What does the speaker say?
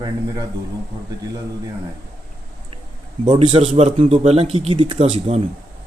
پنڈ میرا دولوں خورد، ضلع لدھیانہ ہے۔ باڈی سروس ورتن توں پہلاں کی کی دقتاں سی تہانوں؟